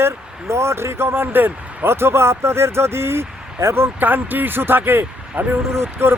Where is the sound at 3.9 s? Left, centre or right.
Right.